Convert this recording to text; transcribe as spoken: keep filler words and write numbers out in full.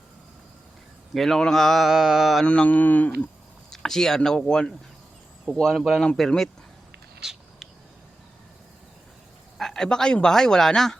Ngayon lang ako naka, ano ng C R, nakukuha, kukuha na pala ng permit. Ay, baka yung bahay wala na.